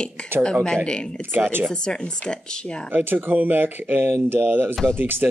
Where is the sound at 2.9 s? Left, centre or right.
Right.